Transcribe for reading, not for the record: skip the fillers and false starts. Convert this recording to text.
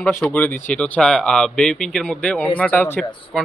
আমরা শো করে দিচ্ছি। এটা হচ্ছে বেবি পিঙ্কের মধ্যে, ওড়নাটা হচ্ছে।